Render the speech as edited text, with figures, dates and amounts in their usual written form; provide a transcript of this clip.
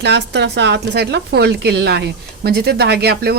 अस्तर असा आतल्या साईडला फोल्ड केलेला आहे, म्हणजे ते धागे आपले.